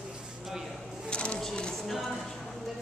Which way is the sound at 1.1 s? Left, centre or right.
Left.